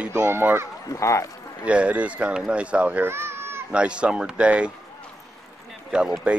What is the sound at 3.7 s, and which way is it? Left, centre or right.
Speech, centre.